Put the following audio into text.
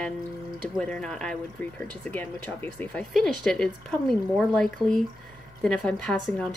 And whether or not I would repurchase again, which obviously if I finished it, it's probably more likely than if I'm passing it on.